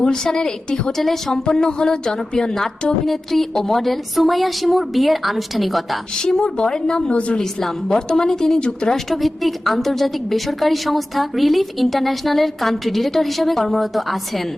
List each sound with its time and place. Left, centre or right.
0.0 s a woman's voice: centre
0.9 s a woman's voice: centre
1.3 s a woman's voice: centre
4.1 s a woman's voice: centre
6.1 s a woman's voice: centre
8.9 s a woman's voice: centre